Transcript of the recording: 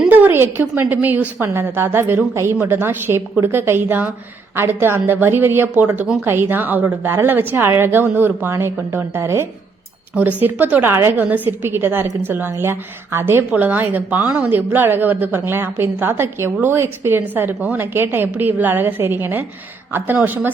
எந்த ஒரு எக்யூப்மெண்ட்டுமே யூஸ் பண்ணல அந்த தாத்தா. வெறும் கை மட்டும் தான். ஷேப் கொடுக்க கை தான், அடுத்து அந்த வரி வரியாக போடுறதுக்கும் கை தான். அவரோட விரலை வச்சு அழகாக வந்து ஒரு பானையை கொண்டு வந்துட்டாரு. ஒரு சிற்பத்தோட அழகு வந்து சிற்பிக்கிட்ட தான் இருக்குன்னு சொல்லுவாங்க இல்லையா, அதே போல தான் இந்த பானை வந்து எவ்வளோ அழகாக வருது பாருங்களேன். அப்போ இந்த தாத்தாக்கு எவ்வளோ எக்ஸ்பீரியன்ஸாக இருக்கும். நான் கேட்டேன் எப்படி இவ்வளோ அழகாக செய்றீங்கன்னு. அத்தனை வருஷமாக.